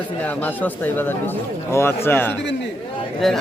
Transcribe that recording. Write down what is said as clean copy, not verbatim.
মাছ সস্তায় বাজার বেশি। ও আচ্ছা।